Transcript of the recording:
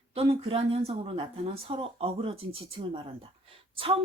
또는 그러한 현상으로 나타난 서로 어그러진 지층을 말한다.